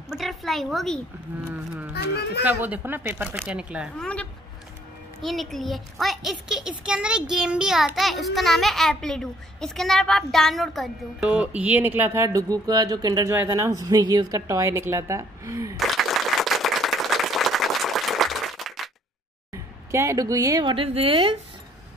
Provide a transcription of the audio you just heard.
Butterfly होगी। इसका वो देखो ना पेपर पे क्या निकला है। मुझे ये निकली है। और इसके अंदर एक गेम भी आता है, उसका नाम है एप्लीडू। इसके अंदर आप डाउनलोड कर दो। तो ये निकला था डुगू का जो किंडर जॉय था ना, उसमें ये उसका टॉय निकला था। क्या है डुगू ये? What is this?